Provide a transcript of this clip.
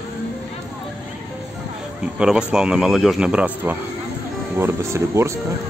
Православное молодежное братство города Солигорска.